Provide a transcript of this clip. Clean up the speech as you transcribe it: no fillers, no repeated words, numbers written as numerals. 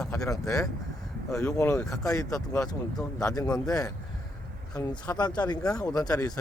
바지랑대. 요거는 가까이 있던 거라 좀 낮은 건데 한 4단짜리인가 5단짜리 있어요.